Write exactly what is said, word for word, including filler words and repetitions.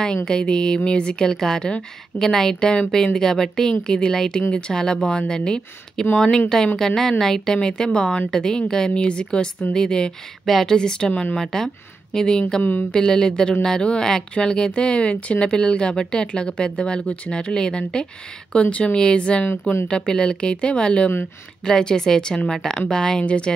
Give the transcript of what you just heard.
ఇంకా ఇది musical car. ఇంకా నైట్ టైం అయిపోయింది కాబట్టి ఇంక ఇది లైటింగ్ చాలా బాగుందండి. ఈ మార్నింగ్ టైం కన్నా నైట్ టైం అయితే బాగుంటుంది. ఇంకా మ్యూజిక్ వస్తుంది. ఇది బ్యాటరీ సిస్టమ్ అనమాట. ఇది ఇంకా పిల్లలు ఇద్దరు ఉన్నారు. యాక్చువల్గా అయితే చిన్నపిల్లలు కాబట్టి అట్లాగా పెద్దవాళ్ళు కూర్చున్నారు, లేదంటే కొంచెం ఏజ్ అనుకుంటా పిల్లలకి అయితే వాళ్ళు డ్రైవ్ చేసేయచ్చు అనమాట. బాగా ఎంజాయ్.